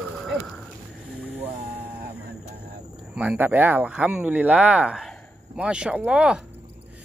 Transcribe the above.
Wah, mantap. Mantap ya, alhamdulillah. Masya Allah.